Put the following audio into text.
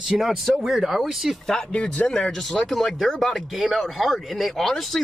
You know, it's so weird. I always see fat dudes in there just looking like they're about to game out hard, and they honestly